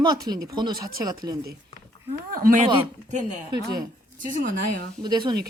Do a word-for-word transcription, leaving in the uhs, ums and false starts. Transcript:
얼마나 틀린데 번호 자체가 틀린데. 아, 어머야, 봐봐. 됐, 됐네. 그지? 아, 주신 거 나요. 뭐 내 손이.